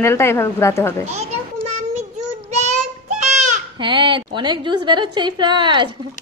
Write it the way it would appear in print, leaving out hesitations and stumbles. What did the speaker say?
হ্যান্ডেলটা এভাবে ঘোরাতে হবে। হ্যাঁ, অনেক জুস বেরোচ্ছে ইফরাজ।